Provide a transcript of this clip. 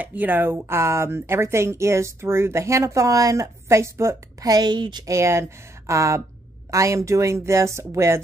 You know, everything is through the Handathon Facebook page, and I am doing this with